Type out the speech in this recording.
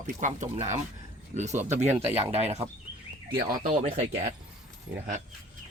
พลิกคว่ำจมน้ำหรือสวมทะเบียนแต่อย่างใดนะครับ เกียร์ออโต้ไม่เคยแก๊สนี่นะฮะ